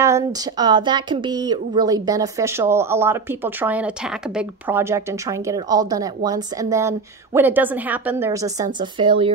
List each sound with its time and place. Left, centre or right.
0.0 s a woman's voice: centre